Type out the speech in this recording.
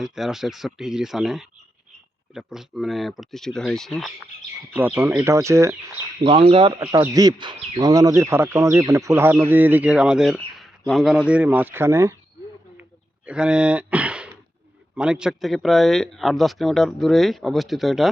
1361 হিজরি সনে এটা মানে প্রতিষ্ঠিত হয়েছে, পুরাতন। এটা হচ্ছে গঙ্গার একটা দ্বীপ, গঙ্গা নদীর ফারাক্কা নদী মানে ফুলহার নদী, এদিকে আমাদের গঙ্গা নদীর মাঝখানে। এখানে মানিকচক থেকে প্রায় 8-10 কিলোমিটার দূরেই অবস্থিত এটা।